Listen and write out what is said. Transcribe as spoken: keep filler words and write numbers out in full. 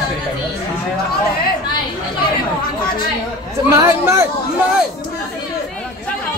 唔係唔係唔係。